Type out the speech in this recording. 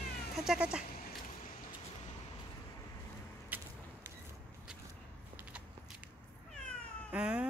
가자, 가자. 응.